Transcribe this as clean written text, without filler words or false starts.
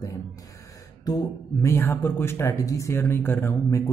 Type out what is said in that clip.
हैं। तो मैं यहाँ पर कोई स्ट्रैटेजी शेयर नहीं कर रहा हूँ, मैं।